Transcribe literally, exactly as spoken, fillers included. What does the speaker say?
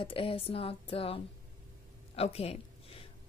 It is not um, okay.